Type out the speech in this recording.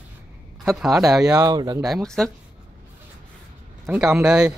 Hít thở đều vô, đừng để mất sức. Tấn công đi.